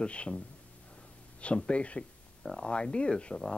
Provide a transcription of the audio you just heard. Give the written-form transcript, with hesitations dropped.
Some basic ideas about.